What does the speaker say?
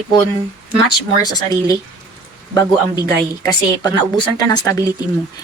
Ipon much more sa sarili bago ang bigay. Kasi pag naubusan ka ng stability mo,